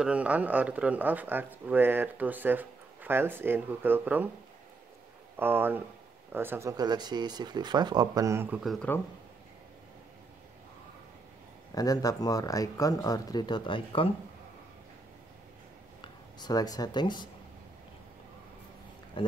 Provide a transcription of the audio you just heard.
Turn on or turn off ask where to save files in Google Chrome on Samsung Galaxy Z Flip 5. Open Google Chrome and then tap more icon or three dot icon, select settings, and